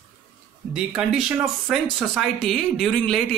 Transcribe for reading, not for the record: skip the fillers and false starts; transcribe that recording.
The condition of French society during late